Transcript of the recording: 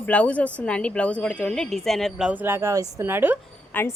Blouse వస్తుందండి. Blouse కూడా చూడండి, డిజైనర్ బ్లౌజ్ లాగా ఇస్తున్నాడు. అండ్.